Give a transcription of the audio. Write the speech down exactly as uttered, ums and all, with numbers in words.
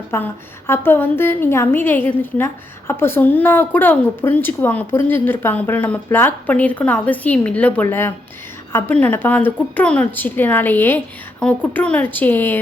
நினப்பாங்க. அப்போ வந்து நீங்கள் அமைதியாக இருந்துட்டிங்கன்னா, அப்போ சொன்னால் கூட அவங்க புரிஞ்சுக்குவாங்க, புரிஞ்சிருந்துருப்பாங்க போல், நம்ம ப்ளாக் பண்ணியிருக்கணும் அவசியம் இல்லை போல் அப்படின்னு நினப்பாங்க. அந்த குற்ற உணர்ச்சினாலேயே அவங்க குற்ற உணர்ச்சி.